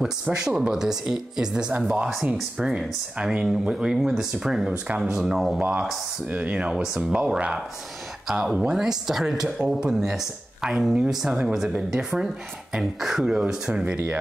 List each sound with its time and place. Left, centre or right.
0.0 s speech: centre
5.6 s speech: right